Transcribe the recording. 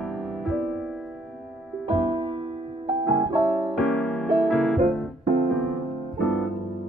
(no speech)